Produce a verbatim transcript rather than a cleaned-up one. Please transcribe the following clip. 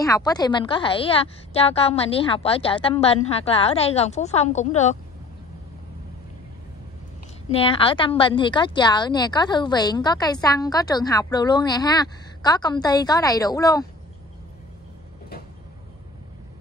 Học thì mình có thể cho con mình đi học ở chợ Tâm Bình hoặc là ở đây gần Phú Phong cũng được. Nè, ở Tâm Bình thì có chợ nè, có thư viện, có cây xăng, có trường học đồ luôn nè ha. Có công ty, có đầy đủ luôn.